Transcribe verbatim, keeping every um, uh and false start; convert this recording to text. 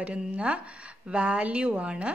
വരുന്ന വാല്യൂ ആണ്.